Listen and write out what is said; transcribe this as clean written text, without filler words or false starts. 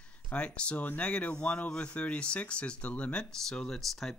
Right, so negative 1 over 36 is the limit. So let's type